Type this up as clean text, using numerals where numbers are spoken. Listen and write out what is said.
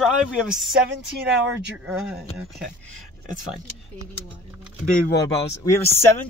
Drive. We have a 17-hour. Okay, it's fine. Baby water bottles. Baby water bottles. We have a